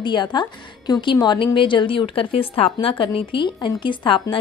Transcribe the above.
दिया था, क्योंकि मॉर्निंग में जल्दी उठकर फिर स्थापना करनी थी। इनकी स्थापना।